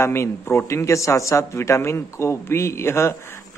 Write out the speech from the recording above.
Protein के साथ साथ विटामिन को भी यह।